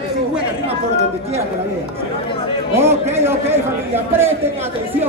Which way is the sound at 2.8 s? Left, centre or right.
Centre.